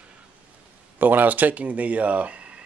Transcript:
But when I was taking the